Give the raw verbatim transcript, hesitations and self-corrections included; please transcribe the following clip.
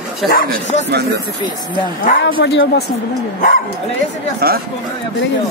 Mən də. Ha, bak yol basma buradan gelin. Hə? Belə.